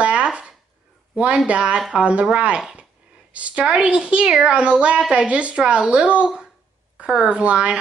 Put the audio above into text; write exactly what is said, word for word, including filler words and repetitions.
Left, one dot on the right. Starting here on the left, I just draw a little curved line.